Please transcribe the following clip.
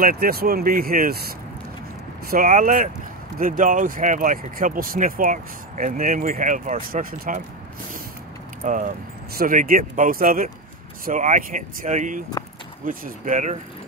Let this one be his. So I let the dogs have like a couple sniff walks, and then we have our structure time. So they get both of it. So I can't tell you which is better.